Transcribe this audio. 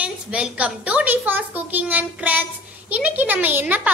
Welcome to Nifa's cooking and crafts. இன்னைக்கு நம்ம என்ன